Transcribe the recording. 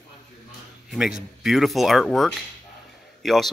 He makes beautiful artwork. He also